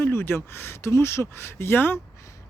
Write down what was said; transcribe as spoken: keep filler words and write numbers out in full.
Людям. Тому що я.